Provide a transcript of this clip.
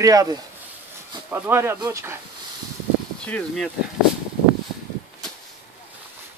Ряды. По два рядочка через метр.